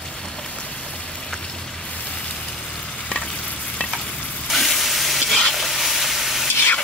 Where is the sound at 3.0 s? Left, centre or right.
Centre.